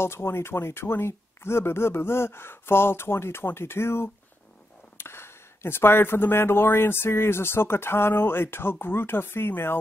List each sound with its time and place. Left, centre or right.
0.0 s speech: left